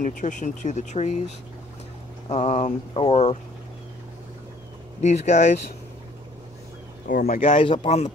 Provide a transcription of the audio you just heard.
Nutrition to the trees, or these guys, or my guys up on the